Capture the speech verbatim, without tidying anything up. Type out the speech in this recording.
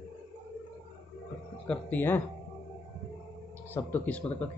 करती हैं। सब तो किस्मत का।